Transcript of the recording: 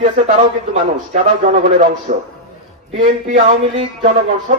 আছে, তারাও কিন্তু মানুষ, তারাও জনগণের অংশ। বিএনপি, আওয়ামী লীগ, জনগণ সব।